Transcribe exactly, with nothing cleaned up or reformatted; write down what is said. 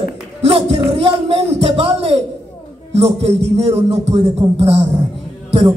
Lo que realmente vale, lo que el dinero no puede comprar. Pero